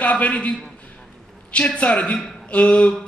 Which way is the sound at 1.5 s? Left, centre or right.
Left.